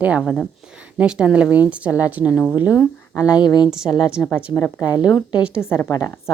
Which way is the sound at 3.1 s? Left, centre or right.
Left.